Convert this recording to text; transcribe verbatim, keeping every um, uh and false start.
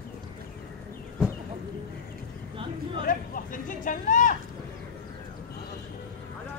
अरे संजीत चलना।